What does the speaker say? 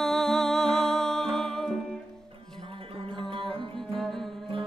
Yo ulon.